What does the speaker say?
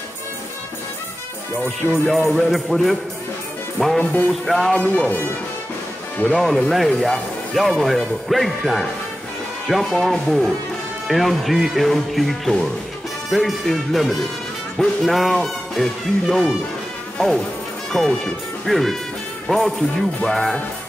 Y'all sure y'all ready for this? Mambo style New Orleans. With all the lagniappe, y'all gonna have a great time. Jump on board. MGMT Tours. Space is limited. Book now and see NOLA. Art, culture, spirit. Brought to you by